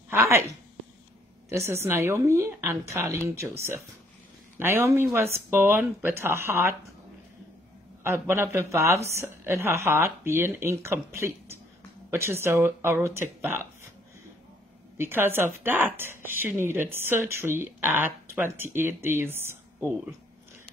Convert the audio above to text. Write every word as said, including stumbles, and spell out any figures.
Hi, this is Naomi and Carlene Joseph. Naomi was born with her heart, uh, one of the valves in her heart being incomplete, which is the aortic valve. Because of that, she needed surgery at twenty-eight days old.